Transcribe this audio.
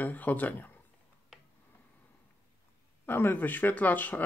chodzenia. Mamy wyświetlacz.